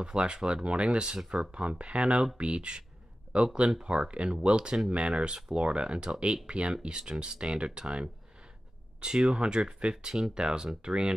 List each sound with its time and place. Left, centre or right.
0.0 s speech: centre
3.8 s speech: centre